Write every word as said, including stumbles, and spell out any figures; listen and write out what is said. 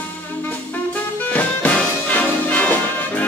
(no speech)